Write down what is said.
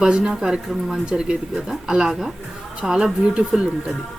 భజన కార్యక్రమం అని జరిగేది కదా, అలాగా చాలా బ్యూటిఫుల్ ఉంటుంది.